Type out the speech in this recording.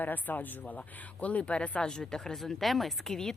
Пересаджувала. Коли пересаджуєте хризантеми з квіт.